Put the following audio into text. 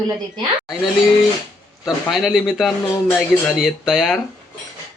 तुला देते हा. फायनली मित्रांनो, मॅगी झाली आहे तयार.